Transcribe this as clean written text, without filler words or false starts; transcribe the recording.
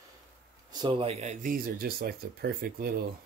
So like these are just like the perfect little